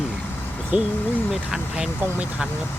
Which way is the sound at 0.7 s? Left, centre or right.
Right.